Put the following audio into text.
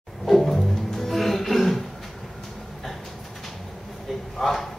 好。